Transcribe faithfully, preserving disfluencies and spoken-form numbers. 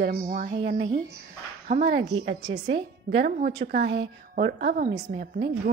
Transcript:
गर्म हुआ है या नहीं। हमारा घी अच्छे से गर्म हो चुका है और अब हम इसमें अपने।